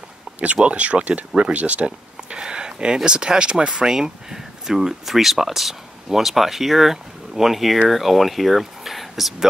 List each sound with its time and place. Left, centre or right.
0.7 s speech: right; by 9.5 s centre